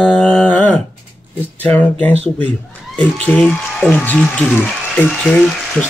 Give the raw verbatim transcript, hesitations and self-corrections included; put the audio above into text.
It's Terrence Gangsta Williams, A K A O G Giggity, A K A.